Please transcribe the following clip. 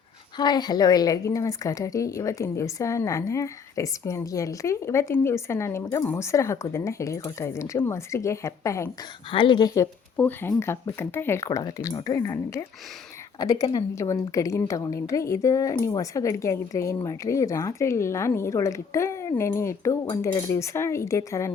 Hi, hello, ಎಲ್ಲರಿಗೂ ನಮಸ್ಕಾರ ರೀ. ಇವತ್ತಿನ ದಿವಸ ನಾನು ರೆಸಿಪಿ ಒಂದು ಅಲ್ರಿ. ಇವತ್ತಿನ ದಿವಸ ನಾನು ನಿಮ್ಗೆ ಮೊಸರು ಹಾಕೋದನ್ನು ಹೇಳ್ಕೊಡ್ತಾ ಇದ್ದೀನಿ ರೀ. ಮೊಸರಿಗೆ ಹೆಪ್ಪ ಹೆಂಗೆ, ಹಾಲಿಗೆ ಹೆಪ್ಪು ಹೆಂಗೆ ಹಾಕ್ಬೇಕಂತ ಹೇಳ್ಕೊಡಕತ್ತೀನಿ ನೋಡಿರಿ ನನಗೆ. ಅದಕ್ಕೆ ನಾನು ಇಲ್ಲಿ ಒಂದು ಗಡಿಗೆನ ತೊಗೊಂಡೀನಿ ರೀ. ಇದು ನೀವು ಹೊಸ ಗಡಿಗೆ ಆಗಿದ್ದರೆ ಏನು ಮಾಡಿರಿ, ರಾತ್ರಿ ಎಲ್ಲ ನೀರೊಳಗಿಟ್ಟು ನೆನೆ ಇಟ್ಟು ಒಂದೆರಡು ದಿವಸ ಇದೇ ಥರ.